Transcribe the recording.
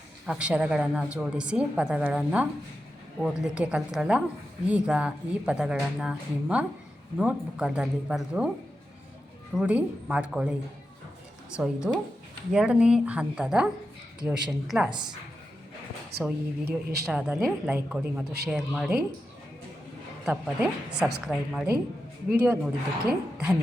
ಅಕ್ಷರಗಳನ್ನು ಜೋಡಿಸಿ ಪದಗಳನ್ನು ಓದಲಿಕ್ಕೆ ಕಲ್ತ್ರಲ್ಲ. ಈಗ ಈ ಪದಗಳನ್ನು ನಿಮ್ಮ ನೋಟ್ಬುಕ್ಕಲ್ಲಿ ಬರೆದು ರೂಢಿ ಮಾಡಿಕೊಳ್ಳಿ. ಸೊ ಇದು ಎರಡನೇ ಹಂತದ tuition class. So ಈ ವಿಡಿಯೋ ಇಷ್ಟ ಆದಲ್ಲಿ ಲೈಕ್ ಕೊಡಿ ಮತ್ತು ಶೇರ್ ಮಾಡಿ. ತಪ್ಪದೆ ಸಬ್ಸ್ಕ್ರೈಬ್ ಮಾಡಿ. ವಿಡಿಯೋ ನೋಡಿದ್ದಕ್ಕೆ ಧನ್ಯವಾದ.